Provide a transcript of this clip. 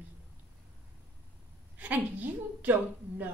And you don't know.